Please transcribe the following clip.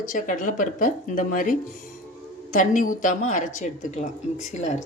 வச்ச கடலைப்பருப்பை இந்த மாதிரி தண்ணி ஊற்றாமல் அரைச்சி எடுத்துக்கலாம். மிக்சியில்.